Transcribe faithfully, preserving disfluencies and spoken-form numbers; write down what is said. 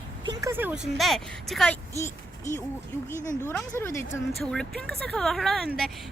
핑크색 옷인데 제가 이, 이 옷, 여기는 노란색으로 돼 있잖아요. 제가 원래 핑크색으로 하려고 했는데.